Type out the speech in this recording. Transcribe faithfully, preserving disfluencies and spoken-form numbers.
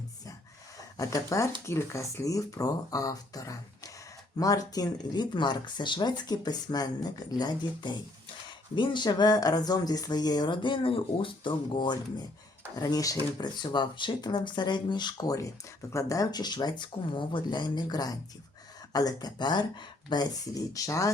А тепер кілька слів про автора. Мартін Відмарк – це шведський письменник для дітей. Він живе разом зі своєю родиною у Стокгольмі. Раніше він працював вчителем в середній школі, викладаючи шведську мову для іммігрантів. Але тепер весь свій час